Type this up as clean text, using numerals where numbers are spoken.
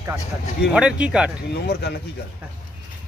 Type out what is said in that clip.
ঘরের কি কাঠ? নম্বর কার না কি কার?